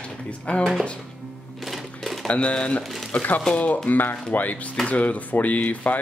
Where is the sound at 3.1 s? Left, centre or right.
Left.